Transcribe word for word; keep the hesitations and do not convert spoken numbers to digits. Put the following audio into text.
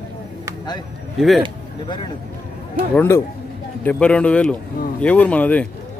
ఇవే రెండు డెబ్బై రెండు వేలు. ఏ ఊరు మనది?